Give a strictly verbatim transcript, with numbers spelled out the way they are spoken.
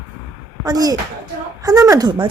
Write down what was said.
아니, 하나만 더.